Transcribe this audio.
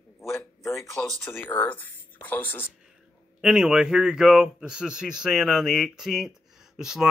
Went very close to the Earth, closest. Anyway, here you go. This is he's saying on the 18th. This